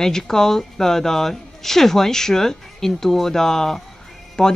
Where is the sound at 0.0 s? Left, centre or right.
Centre.